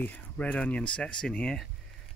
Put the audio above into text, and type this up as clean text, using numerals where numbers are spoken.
Red onion sets in here.